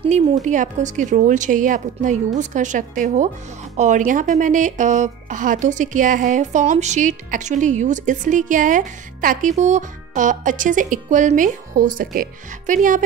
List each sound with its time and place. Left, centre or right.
0.0 s a woman's voice: right